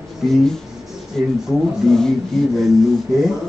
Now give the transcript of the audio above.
P into dV की value के।